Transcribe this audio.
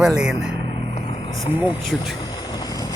Хвилин. Смокчуть.